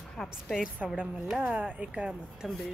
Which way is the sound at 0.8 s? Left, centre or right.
Centre.